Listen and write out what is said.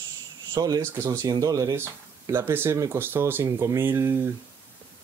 Soles, que son 100 dólares. La PC me costó 5000.